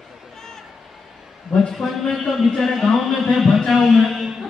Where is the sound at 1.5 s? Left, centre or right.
Centre.